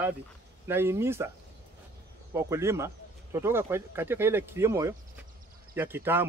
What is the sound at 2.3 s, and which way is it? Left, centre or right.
Speech, centre.